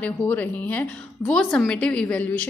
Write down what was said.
हो रही हैं वो सम्मेटिव इवैल्यूएशन।